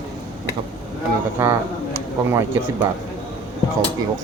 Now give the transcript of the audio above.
นะครับอันนี้ราคากล่องน้อย70 บาท ของปี